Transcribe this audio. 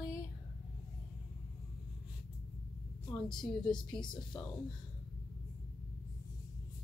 Onto this piece of foam.